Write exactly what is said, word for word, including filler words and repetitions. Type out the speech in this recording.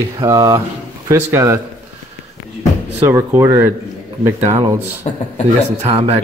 Uh, Chris got a silver quarter at McDonald's. We got some time back.